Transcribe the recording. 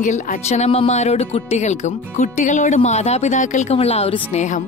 അച്ഛനമ്മമാരോട് കുട്ടികൾക്കും കുട്ടികളോട് മാതാപിതാക്കൾക്കുമുള്ള ആ ഒരു സ്നേഹം.